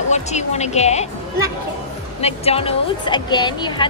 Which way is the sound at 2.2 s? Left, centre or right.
Centre.